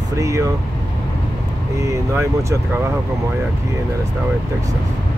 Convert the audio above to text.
Frío y no hay mucho trabajo como hay aquí en el estado de Texas.